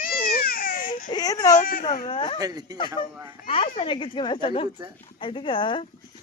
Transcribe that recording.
ఏది నవ్వుతున్నావు? ఆస్తాను ఎక్కించుకుని. ఇదిగా.